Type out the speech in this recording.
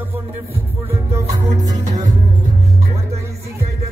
Upon the foot full of good. What a easy guy.